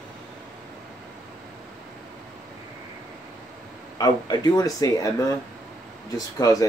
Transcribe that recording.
I do want to say Emma, just because